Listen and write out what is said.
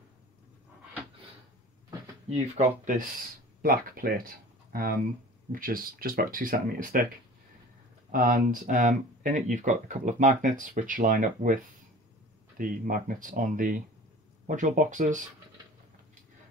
You've got this black plate, which is just about 2 centimeters thick, and in it you've got a couple of magnets which line up with the magnets on the module boxes.